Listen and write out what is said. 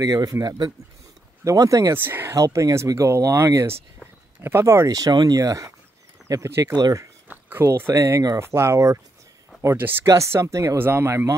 To get away from that. But the one thing that's helping as we go along is if I've already shown you a particular cool thing or a flower or discussed something that was on my